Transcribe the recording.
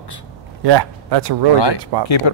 Yeah, that's a really good spot. Keep it.